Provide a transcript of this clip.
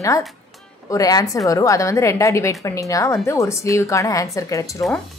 ஒரு ஆன்சர் வரும். அதை வந்து ரெண்டாக டிவைட் பண்ணிங்கன்னா வந்து ஒரு ஸ்லீவுக்கான ஆன்சர் கிடச்சிரும்.